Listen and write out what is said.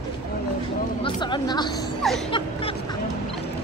Ma soconnaa.